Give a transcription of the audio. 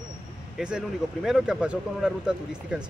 Es el único primero que pasó con una ruta turística en